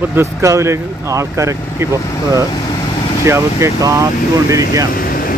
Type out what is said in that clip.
ഇപ്പോൾ ദസ്കാവിലേക്ക് ആൾക്കാരൊക്കെ ഇപ്പോൾ ഷിയാബൊക്കെ കാത്തുകൊണ്ടിരിക്കുകയാണ്.